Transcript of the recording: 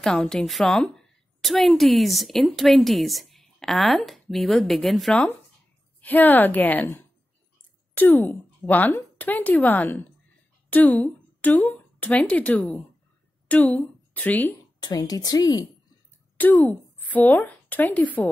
Counting from 20s in 20s, and we will begin from here again. 2, 1, 21, 2, 2, 22, 2, 3, 23, 2, 4, 24.